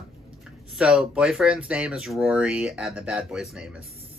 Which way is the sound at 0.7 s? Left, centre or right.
Centre.